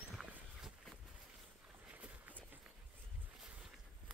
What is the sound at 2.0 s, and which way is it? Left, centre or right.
Run, right.